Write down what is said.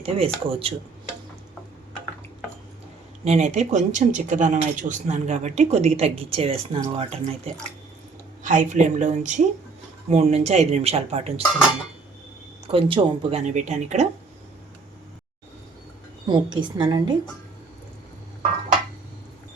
అయితే వేసుకోవచ్చు. నేనైతే కొంచెం చిక్కదనం అయి చూస్తున్నాను కాబట్టి కొద్దిగా తగ్గించే వేస్తున్నాను వాటర్ని అయితే. హై ఫ్లేమ్లో ఉంచి 3 నుంచి 5 నిమిషాల పాటు ఉంచుతున్నాను. కొంచెం వంపుగానే పెట్టాను. ఇక్కడ మూత తీస్తున్నానండి.